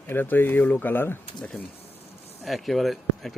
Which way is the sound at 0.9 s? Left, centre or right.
Left.